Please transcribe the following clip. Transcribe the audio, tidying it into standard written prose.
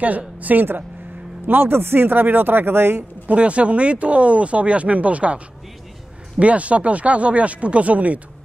Sintra. Malta de Sintra a vir ao Track Day, por eu ser bonito ou só vieste mesmo pelos carros? Diz, diz. Vieste só pelos carros ou vieste porque eu sou bonito?